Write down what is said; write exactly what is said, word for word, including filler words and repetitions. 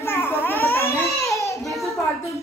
को आपने बताना है, बिल्कुल फालतू।